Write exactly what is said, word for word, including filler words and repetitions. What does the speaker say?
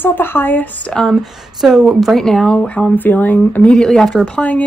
Not the highest. Um, so right now, how I'm feeling immediately after applying it.